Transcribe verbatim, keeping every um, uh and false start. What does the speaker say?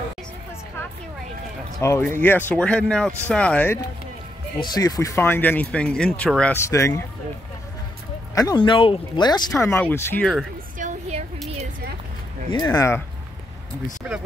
Music was copyrighted. Oh, yeah, so we're heading outside. We'll see if we find anything interesting. I don't know. Last time I was here. You can still hear her music. Yeah.